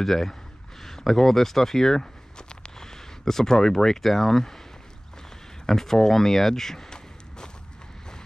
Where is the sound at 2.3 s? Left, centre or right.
Centre.